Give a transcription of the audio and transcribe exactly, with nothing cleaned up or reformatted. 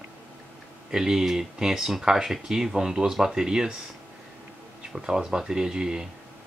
Ele tem esse encaixe aqui, vão duas baterias, tipo aquelas baterias de